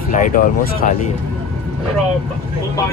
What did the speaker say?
Flight almost खाली है।